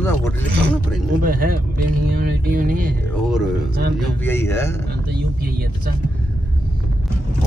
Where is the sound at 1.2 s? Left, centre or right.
Right.